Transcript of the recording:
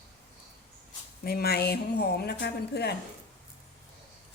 ใหม่ๆหอมๆนะคะเพื่อนๆ